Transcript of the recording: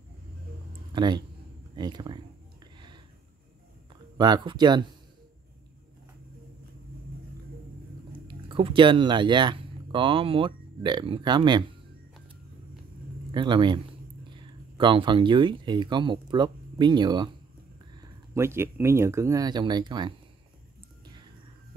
Ở đây, đây các bạn. Và khúc trên là da có mốt đệm khá mềm, rất là mềm. Còn phần dưới thì có một lớp miếng nhựa, miếng nhựa cứng ở trong đây các bạn.